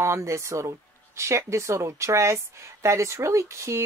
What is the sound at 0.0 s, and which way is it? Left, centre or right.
Speech, right.